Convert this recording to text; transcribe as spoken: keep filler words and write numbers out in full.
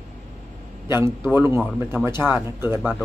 อย่างตัวลุงหงอกเป็นธรรมชาตินะเกิดมา